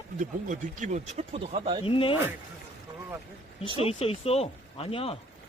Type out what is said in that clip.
근데 뭔가 느낌은 철포덕하다. 있네. 있어, 있어, 있어. 아니야.